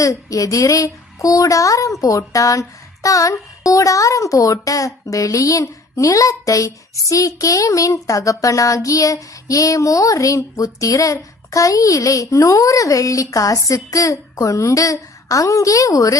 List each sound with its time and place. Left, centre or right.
0.0 s speech: left